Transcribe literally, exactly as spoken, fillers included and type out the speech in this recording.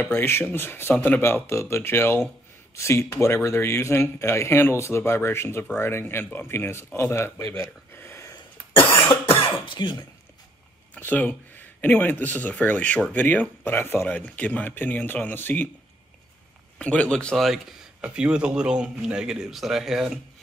Vibrations, something about the, the gel seat, whatever they're using, uh, it handles the vibrations of riding and bumpiness, all that way better. Excuse me. So anyway, this is a fairly short video, but I thought I'd give my opinions on the seat, what it looks like, a few of the little negatives that I had.